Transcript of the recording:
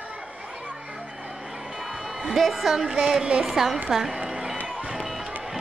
Descendez les enfants.